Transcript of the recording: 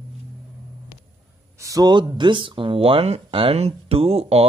So this 1 and 2 are